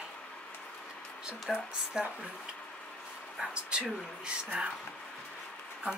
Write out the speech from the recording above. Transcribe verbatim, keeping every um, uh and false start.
So that's that root. That's two released now. And